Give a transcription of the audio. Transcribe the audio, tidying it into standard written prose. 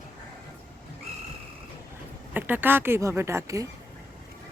একটা কাক এইভাবে ডাকে।